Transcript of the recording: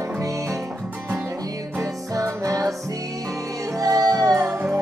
Me, and you could somehow see the.